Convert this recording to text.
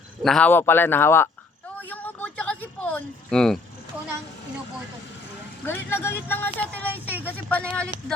Nahawa pala, nahawa. Oo, yung ubo tsaka sipon. Unang inubo ito si Priya. Galit na galit na nga siya, Ate Liza, kasi panay halik.